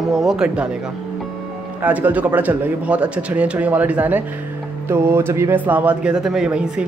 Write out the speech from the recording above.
हुआ कटदाने का। आजकल जो कपड़ा चल रहा है ये बहुत अच्छा छड़ियाँ छड़ियों वाला डिज़ाइन है। तो जब ये मैं इस्लामाबाद गया था तो मैं वहीं से।